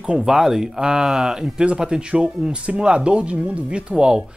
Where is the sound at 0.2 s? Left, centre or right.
Centre.